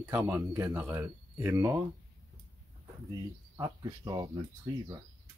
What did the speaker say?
Kann man generell immer die abgestorbenen Triebe.